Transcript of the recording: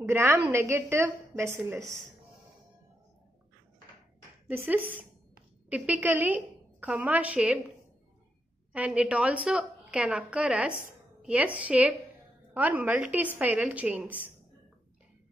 Gram-negative bacillus. This is typically comma shaped and it also can occur as S-shaped or multispiral chains.